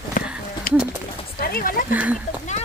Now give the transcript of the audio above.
Pare, wala ka.